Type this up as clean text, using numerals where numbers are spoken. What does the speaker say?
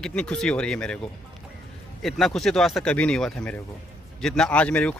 कितनी खुशी हो रही है मेरे को। इतना खुशी तो आज तक कभी नहीं हुआ था मेरे को जितना आज मेरे को।